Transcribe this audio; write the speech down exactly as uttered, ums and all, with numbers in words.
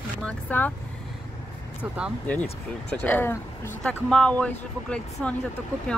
Na maksa. Co tam? Nie, nic, przecierałem. E, że tak mało i że w ogóle co oni za to kupią.